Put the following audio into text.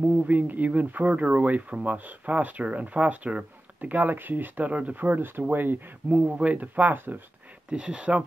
Moving even further away from us, faster and faster. The galaxies that are the furthest away move away the fastest. This is something.